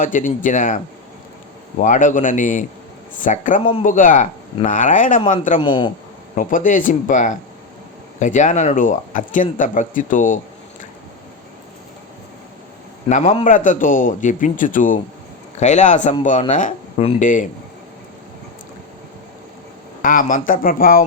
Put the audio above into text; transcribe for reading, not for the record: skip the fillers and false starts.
ఆచరించిన వాడగునని సక్రమంబుగా నారాయణ మంత్రము ఉపదేశింప గజాననుడు అత్యంత భక్తితో నమ్రతతో జపించుతూ కైలాసంబన నుండే. ఆ మంత్ర ప్రభావం.